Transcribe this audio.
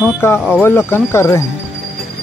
का अवलोकन कर रहे हैं।